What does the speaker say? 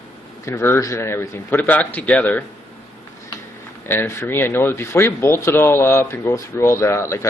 conversion and everything, put it back together. And for me, I know that before you bolt it all up and go through all that, like